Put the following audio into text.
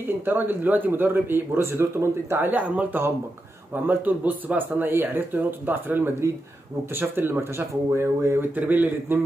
انت راجل دلوقتي مدرب إيه بوروسيا دورتموند، انت عليه عمال تهمك وعمال تقول بص بقى استنى إيه، عرفت نقطة ضعف ريال مدريد واكتشفت اللي ما اكتشفه والتربيل ال 2.